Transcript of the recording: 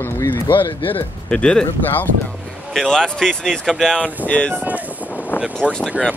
And wheelie, but it did it. It did it. Ripped the house down. Okay, the last piece that needs to come down is the porch that Grandpa.